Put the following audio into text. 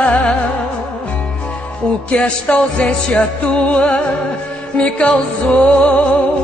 O que esta ausência tua me causou.